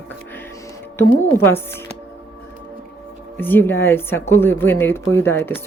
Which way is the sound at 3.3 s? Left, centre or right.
Centre.